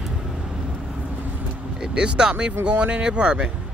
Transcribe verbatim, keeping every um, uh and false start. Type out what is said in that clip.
It did stop me from going in the apartment.